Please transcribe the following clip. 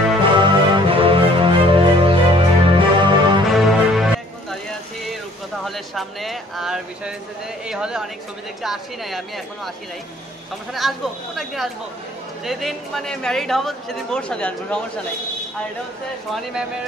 এখন দাঁড়িয়ে আছি রূপকথা হলের সামনে। আর বিষয় হচ্ছে যে এই হলে অনেক ছবি দেখতে আসি নাই, আমি এখনো আসি নাই। সমস্যা নেই, আসবো কোনো একদিন আসবো, যেদিন মানে ম্যারিড হবো সেদিন বোর সাথে আসবো, সমস্যা নাই। আর এটা হচ্ছে সোহানি ম্যামের।